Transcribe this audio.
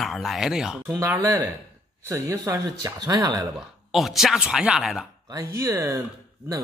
哪儿来的呀？从哪儿来的？这也算是家传下来的吧。哦，家传下来的。俺爷那。